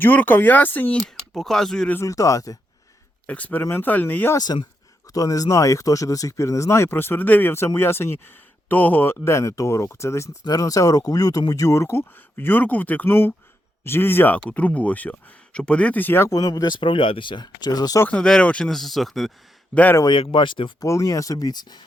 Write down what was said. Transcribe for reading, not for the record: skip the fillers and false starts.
Дюрка в ясені, показую результати. Експериментальний ясен. Хто не знає, хто ще до сих пір не знає, просвердив я в цьому ясені того, де не того року. Це десь, мабуть, цього року в лютому дюрку. В дюрку втикнув железяку, трубу ось. Щоб подивитися, як воно буде справлятися. Чи засохне дерево, чи не засохне. Дерево, як бачите, вполне собі.